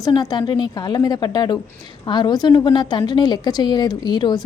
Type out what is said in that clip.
నా తండ్రి నీ కాళ్ళ మీద పడ్డాడు. ఆ రోజు నువ్వు నా తండ్రిని లెక్క చేయలేదు. ఈ రోజు.